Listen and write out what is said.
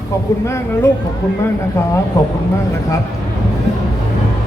ขอบคุณมากนะลูก ขอบคุณมากนะครับ ขอบคุณมากนะครับ